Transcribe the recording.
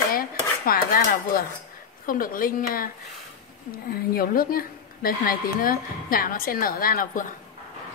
Sẽ hòa ra là vừa, không được linh nhiều nước nhé. Đây này tí nữa gạo nó sẽ nở ra là vừa.